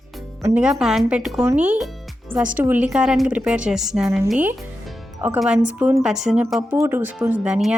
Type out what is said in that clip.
ముందుగా ప్యాన్ పెట్టుకొని first ఉల్లికారానికి prepare చేస్తున్నానండి. ఒక 1 స్పూన్ పచ్చిశనగపప్పు, 2 స్పూన్స్ ధనియాలు.